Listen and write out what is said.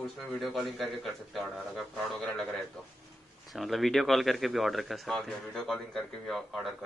उसमें video calling करके कर सकते हैं ऑर्डर, अगर फ्रॉड वगैरह लग रहा है तो। अच्छा, मतलब वीडियो कॉल करके भी ऑर्डर कर सकते हैं। हाँ भैया, वीडियो कॉलिंग करके भी ऑर्डर कर।